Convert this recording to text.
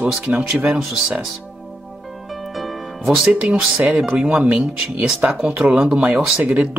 Que não tiveram sucesso. Você tem um cérebro e uma mente e está controlando o maior segredo do